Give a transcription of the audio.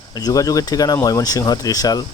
যোগাযোগের ঠিকানা ময়মনসিংহ ত্রিশাল।